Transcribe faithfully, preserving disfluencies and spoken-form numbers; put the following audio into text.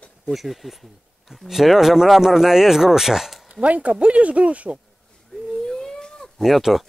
Очень вкусная. Сережа, мраморная есть груша? Ванька, будешь грушу? Нету.